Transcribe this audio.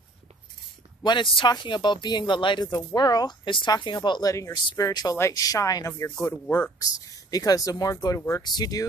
When it's talking about being the light of the world, it's talking about letting your spiritual light shine of your good works. Because the more good works you do,